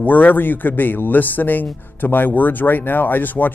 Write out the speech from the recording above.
Wherever you could be listening to my words right now, I just want